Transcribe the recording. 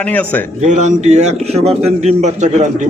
Running আছে? Guarantee 100% ডিম বাচ্চা গ্যারান্টি।